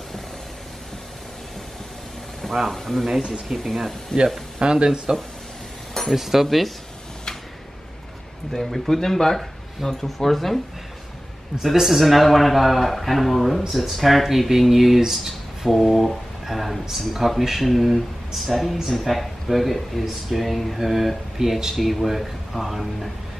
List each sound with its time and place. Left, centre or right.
2.4 s speech: centre
4.6 s speech: right
6.1 s speech: centre
8.5 s speech: centre
11.7 s speech: centre